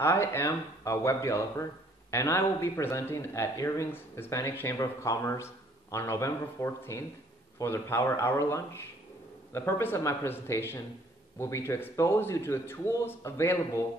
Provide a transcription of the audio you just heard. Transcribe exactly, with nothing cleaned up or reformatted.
I am a web developer, and I will be presenting at Irving's Hispanic Chamber of Commerce on November fourteenth for their Power Hour Lunch. The purpose of my presentation will be to expose you to the tools available.